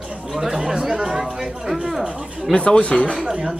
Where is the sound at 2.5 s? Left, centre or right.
Centre.